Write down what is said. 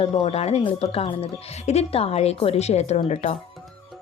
ബോർഡാണ് നിങ്ങളിപ്പോൾ കാണുന്നത്. ഇതിന് താഴേക്ക് ഒരു ക്ഷേത്രമുണ്ട് കേട്ടോ.